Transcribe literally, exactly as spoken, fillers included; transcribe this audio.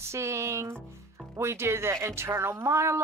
Sing. We did the internal monologue.